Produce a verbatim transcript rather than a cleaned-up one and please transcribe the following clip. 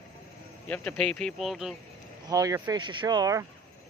You have to pay people to haul your fish ashore.